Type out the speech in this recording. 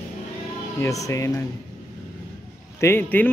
ये सेन है जी। 3।